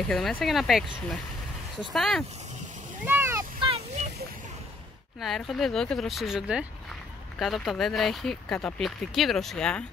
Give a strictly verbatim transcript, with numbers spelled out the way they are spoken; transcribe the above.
Έχει εδώ μέσα για να παίξουμε. Σωστά; Ναι, πολύ σωστά. Να έρχονται εδώ και δροσίζονται. Κάτω από τα δέντρα έχει καταπληκτική δροσιά.